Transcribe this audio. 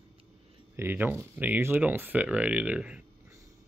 They usually don't fit right either.